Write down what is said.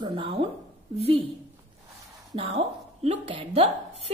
Pronoun we. Now look at the